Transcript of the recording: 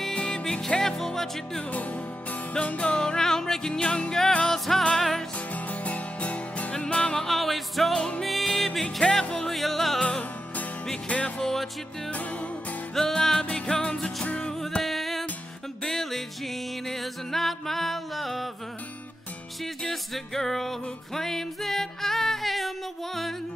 Be careful what you do. Don't go around breaking young girls' hearts. And Mama always told me, be careful who you love. Be careful what you do. The lie becomes the truth. And Billie Jean is not my lover. She's just a girl who claims that I am the one.